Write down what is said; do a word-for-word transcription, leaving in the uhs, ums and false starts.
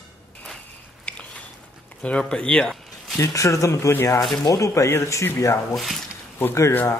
来点百叶，其实吃了这么多年啊，这毛肚百叶的区别啊，我我个人啊。